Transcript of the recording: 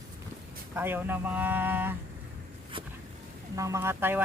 Ayaw ng mga Taiwan.